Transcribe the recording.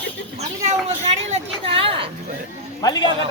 மல்லிகா உங்க கடையில கீதா? மல்லிகா.